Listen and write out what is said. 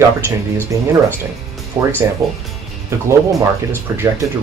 Opportunity as being interesting. For example, the global market is projected to